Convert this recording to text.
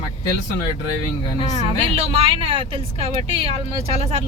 మాకు తెలుసు డ్రైవింగ్ అనేసి. వీళ్ళు మా ఆయన తెలుసు కాబట్టి ఆల్మోస్ట్ చాలా సార్లు.